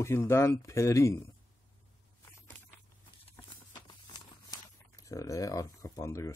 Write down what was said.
Hill'den Pelerin. Şöyle arka kapağında.